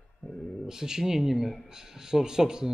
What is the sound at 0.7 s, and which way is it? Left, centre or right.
Speech, centre.